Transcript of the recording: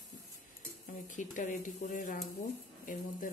আমি ক্ষীরটা রেডি করে রাখবো, এর মধ্যে।